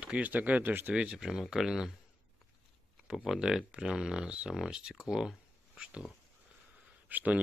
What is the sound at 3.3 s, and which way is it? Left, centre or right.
Speech, centre.